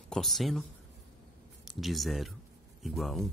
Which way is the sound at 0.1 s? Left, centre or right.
Centre.